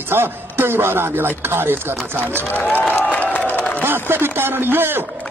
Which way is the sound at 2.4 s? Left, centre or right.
Left.